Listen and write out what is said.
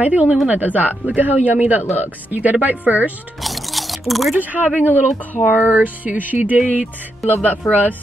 Am I the only one that does that? Look at how yummy that looks. You get a bite first. We're just having a little car sushi date. Love that for us.